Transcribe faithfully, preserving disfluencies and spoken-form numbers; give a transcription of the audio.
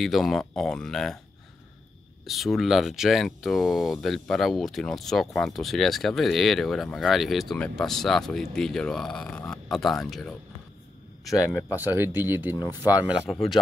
Freedom On. Sull'argento del paraurti non so quanto si riesca a vedere, ora magari questo mi è passato di dirglielo a, ad Angelo, cioè mi è passato di dirgli di non farmela proprio.